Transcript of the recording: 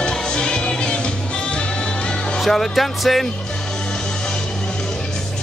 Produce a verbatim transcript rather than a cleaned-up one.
Charlotte dancing.